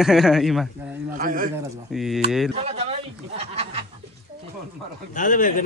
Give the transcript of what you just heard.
इमा। इमा चाहिँ लुटिका राजभा। ए।